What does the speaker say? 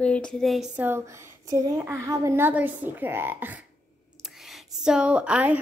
Today I have another secret. So I